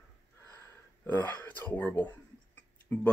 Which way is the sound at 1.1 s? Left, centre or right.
Centre.